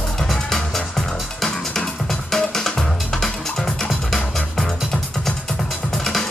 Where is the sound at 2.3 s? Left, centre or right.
Centre.